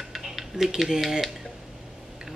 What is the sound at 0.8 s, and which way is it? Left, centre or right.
Speech, centre.